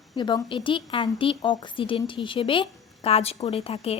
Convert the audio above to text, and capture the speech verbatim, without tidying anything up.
এবং এটি অ্যান্টিঅক্সিডেন্ট হিসেবে কাজ করে থাকে।